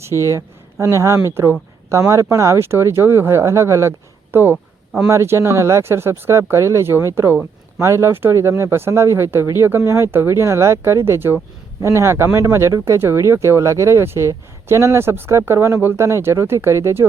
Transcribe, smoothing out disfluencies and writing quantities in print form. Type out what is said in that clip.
છીએ. અને હા મિત્રો, તમારે પણ આવી સ્ટોરી જોવી હોય અલગ અલગ, તો અમારી ચેનલને like, share, subscribe કરી લેજો. મિત્રો, મારી લવ સ્ટોરી તમને પસંદ આવી હોય તો, વિડીયો ગમ્યો હોય તો વિડીયોને લાઇક કરી દેજો અને હા, કમેન્ટમાં જરૂર કહેજો વિડીયો કેવો લાગી રહ્યો છે. ચેનલને સબસ્ક્રાઈબ કરવાનું ભૂલતા નહીં, જરૂરથી કરી દેજો.